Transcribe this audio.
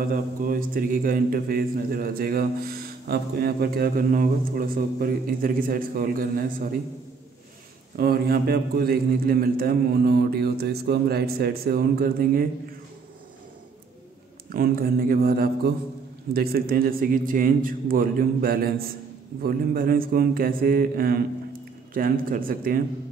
आपको इस तरीके का इंटरफेस नज़र आ जाएगा। आपको यहाँ पर क्या करना होगा, थोड़ा सा ऊपर इधर की साइड स्क्रॉल करना है, सॉरी। और यहाँ पे आपको देखने के लिए मिलता है मोनो ऑडियो, तो इसको हम राइट साइड से ऑन कर देंगे। ऑन करने के बाद आपको देख सकते हैं जैसे कि change volume balance, volume balance को हम कैसे चेंज कर सकते हैं।